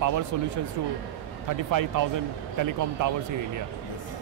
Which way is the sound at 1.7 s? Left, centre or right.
Right.